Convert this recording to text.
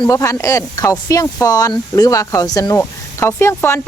บัวผันเอิ้นข้าวเฟียงฟอน หรือว่าข้าวสนุ ข้าวเฟียงฟอน